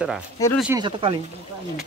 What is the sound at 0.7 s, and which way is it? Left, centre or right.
Speech, centre.